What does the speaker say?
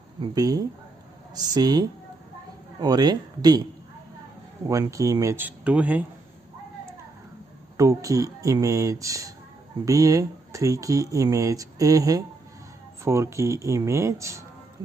B, सी और A D. 1 की image 2 है, 2 की इमेज बी है, 3 की इमेज ए है, 4 की इमेज।